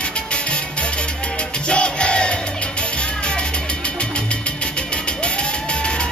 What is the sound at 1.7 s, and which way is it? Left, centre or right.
Music, centre.